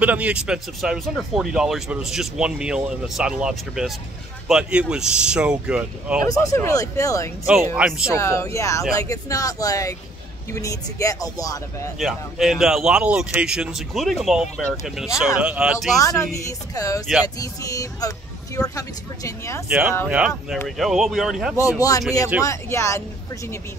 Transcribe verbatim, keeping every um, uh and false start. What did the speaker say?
Bit on the expensive side. It was under forty dollars, but it was just one meal and the side of lobster bisque. But it was so good. Oh, my It was also God. really filling, too. Oh, I'm so full. Yeah, yeah. Like, it's not like you would need to get a lot of it. so, Yeah, and yeah. a lot of locations, including the Mall of America in Minnesota. uh, Yeah, a lot on the East Coast. Yeah. Yeah, D C, a few are coming to Virginia. So, yeah, yeah, yeah. There we go. Well, we already have. Well, one. We have Virginia, too. one. Yeah, in Virginia Beach.